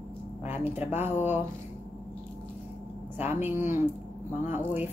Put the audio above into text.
Maraming trabaho. Sa aming mga OFW.